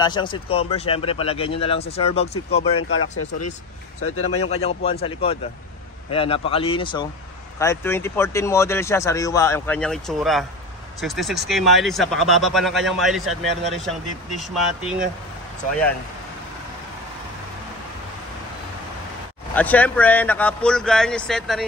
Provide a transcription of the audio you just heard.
Wala siyang seat cover, syempre palagay nyo na lang si Sir Bog seat cover and car accessories. So ito naman yung kanyang upuan sa likod. Ayan, napakalinis oh. Kahit 2014 model siya, sariwa yung kanyang itsura. 66K mileage, napakababa pa ng kanyang mileage at meron na rin siyang deep dish matting. So ayan. At syempre, naka full garnish set na rin.